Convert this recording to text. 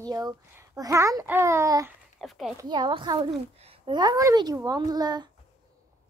We gaan even kijken, ja, wat gaan we doen? We gaan gewoon een beetje wandelen.